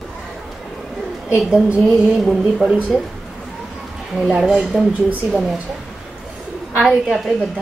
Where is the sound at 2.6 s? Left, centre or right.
Centre.